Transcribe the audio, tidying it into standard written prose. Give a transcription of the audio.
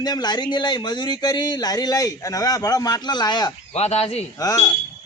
એમ લારી ની લાઈ, મજૂરી કરી લારી લાઈ અને હવે આ ભળા માટલા લાયા. વાત હાચી. હા.